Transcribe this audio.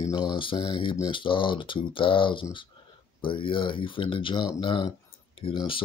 You know what I'm saying? He missed all the 2000s. But yeah, he finna jump now. He done.